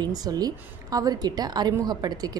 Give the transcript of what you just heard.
சொல்லி அவர்கிட்ட அறிமுகப்படுத்திக்கிறார்.